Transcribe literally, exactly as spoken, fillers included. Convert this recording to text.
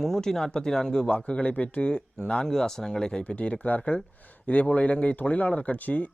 முன்னூற்றி நாற்பத்தி நான்கு வாக்குகளை பெற்று நான்கு ஆசனங்களை கைப்பற்றியிருக்கிறார்கள். இதேபோல இலங்கை தொழிலாளர் கட்சி.